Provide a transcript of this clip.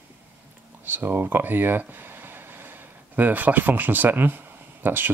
So we've got here the flash function setting. That's just